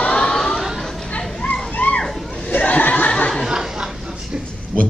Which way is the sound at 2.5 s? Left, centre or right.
Left.